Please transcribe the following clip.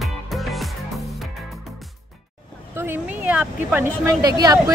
तो हिम्मी, ये आपकी पनिशमेंट है कि आपको।